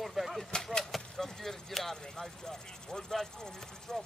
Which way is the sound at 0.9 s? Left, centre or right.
Centre.